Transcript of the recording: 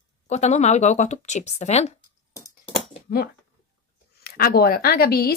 Cortar normal, igual eu corto chips, tá vendo? Vamos lá. Agora, ah, Gabi, e